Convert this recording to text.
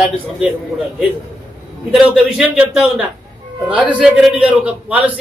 ఎలాంటి సందేహం కూడా లేదు. ఇక్కడ ఒక విషయం చెప్తా ఉన్నా, రాజశేఖర రెడ్డి గారు ఒక పాలసీ.